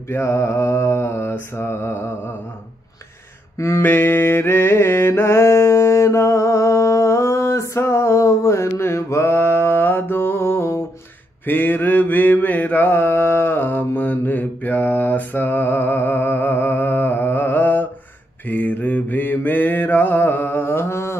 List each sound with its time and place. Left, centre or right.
0.1 s mantra: left
3.5 s a sound: left
3.9 s mantra: left